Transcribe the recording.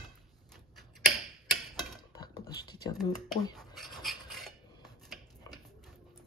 Так, подождите, одной рукой.